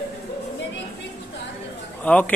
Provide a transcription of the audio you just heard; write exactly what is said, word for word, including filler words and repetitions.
Okay.